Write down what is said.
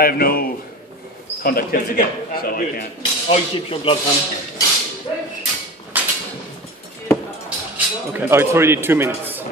I have no conductivity, so I can't. Oh, you keep your gloves on. Okay. Oh, it's already 2 minutes.